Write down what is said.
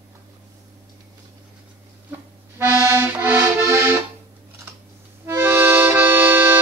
(no speech)